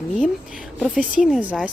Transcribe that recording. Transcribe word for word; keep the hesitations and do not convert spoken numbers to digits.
Професійний засіб.